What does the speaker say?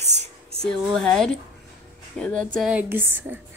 See the little head? Yeah, that's eggs.